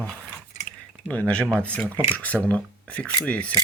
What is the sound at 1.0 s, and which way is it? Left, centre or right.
Speech, left.